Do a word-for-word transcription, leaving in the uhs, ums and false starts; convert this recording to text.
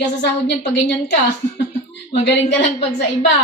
Ka sa sahod niyan pag ganyan ka. Magaling ka lang pag sa iba.